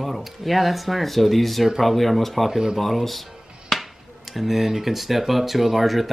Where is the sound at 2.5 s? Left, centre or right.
Centre.